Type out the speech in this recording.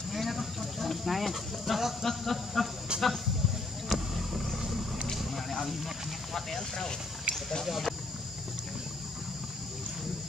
ថ្ងៃ។